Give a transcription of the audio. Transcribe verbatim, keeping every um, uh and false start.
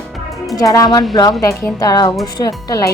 যারা আমার ব্লগ দেখেন তারা অবশ্যই একটা লাইক।